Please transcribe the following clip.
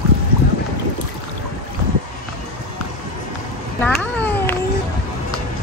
Nice.